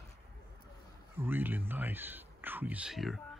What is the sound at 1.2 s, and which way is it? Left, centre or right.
Speech, centre.